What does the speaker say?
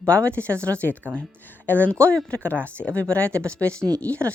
Бавитися з розетками. Ялинкові прикраси. Вибирайте безпечні іграшки.